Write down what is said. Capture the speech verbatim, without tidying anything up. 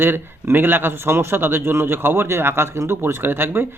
মেঘলা আকাশের সমস্যা, তাদের জন্য যে খবর যে আকাশ কিন্তু পরিষ্কারই থাকবে।